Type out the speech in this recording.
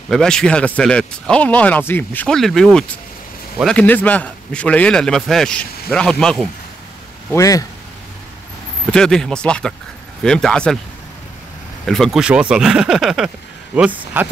ما بقاش فيها غسالات. آه والله العظيم مش كل البيوت، ولكن نسبه مش قليله اللي ما فيهاش، بيراحوا دماغهم وإيه بتقضي مصلحتك. فهمت يا عسل؟ الفنكوش وصل. بص حتى.